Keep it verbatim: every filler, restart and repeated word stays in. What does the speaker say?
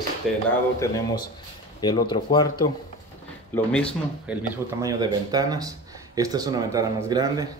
Este lado tenemos el otro cuarto, lo mismo, el mismo tamaño de ventanas. Esta es una ventana más grande.